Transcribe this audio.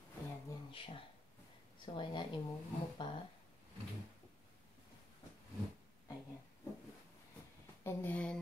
Ayan, yan siya. So, kailangan i-move mo pa. Ayan. And then,